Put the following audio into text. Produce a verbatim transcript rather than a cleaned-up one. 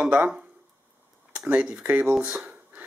Native Cables.